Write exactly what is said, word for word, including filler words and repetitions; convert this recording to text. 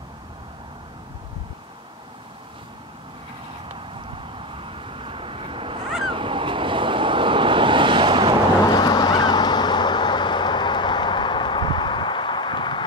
(no speech)